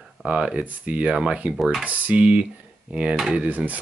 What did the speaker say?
It's the Mockingboard C, and it is in